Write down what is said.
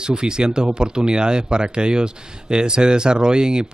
Suficientes oportunidades para que ellos se desarrollen.